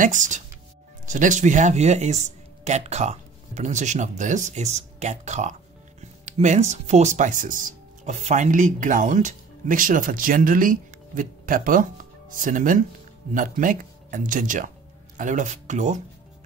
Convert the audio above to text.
Next we have here is quatre. The pronunciation of this is quatre. Means four spices. A finely ground mixture of a generally with pepper, cinnamon, nutmeg and ginger. A little bit of clove.